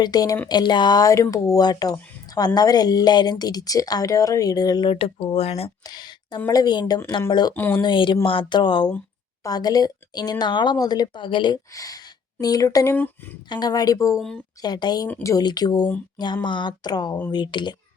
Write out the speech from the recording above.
അപ്പോഴത്തേനും എല്ലാവരും പോവാട്ടോ. വന്നവരെല്ലാവരും തിരിച്ച് അവരവരുടെ വീടുകളിലോട്ട് പോവുകയാണ്. നമ്മൾ വീണ്ടും നമ്മൾ മൂന്ന് പേരും മാത്രമാവും. പകൽ ഇനി നാളെ മുതൽ പകൽ നീലുട്ടനും അംഗൻവാടി പോവും, ചേട്ടായിയും ജോലിക്ക് പോവും, ഞാൻ മാത്രമാവും വീട്ടിൽ.